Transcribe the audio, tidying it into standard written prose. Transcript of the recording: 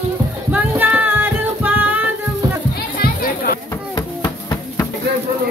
బంగారు పాదం.